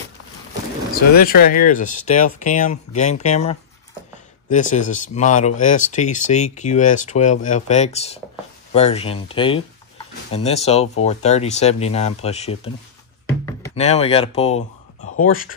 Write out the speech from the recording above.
So this right here is a Stealth Cam game camera. This is a model STC QS12FX version 2. And this sold for $30.79 plus shipping. Now we got to pull a horse.